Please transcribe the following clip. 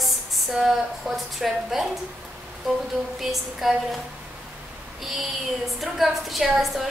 С Hot Trap Band по поводу песни кавера. И с другом встречалась тоже.